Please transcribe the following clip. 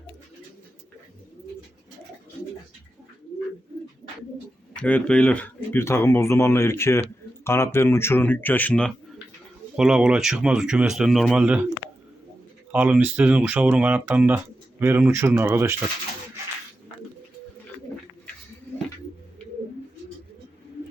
Evet beyler, bir takım bozdumanlı erkeğe kanat verin uçurun, 3 yaşında. Kolay kolay çıkmaz kümesten normalde. Alın istediğiniz kuşa vurun kanatlarını da verin uçurun arkadaşlar.